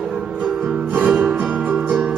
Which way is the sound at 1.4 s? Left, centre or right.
Centre.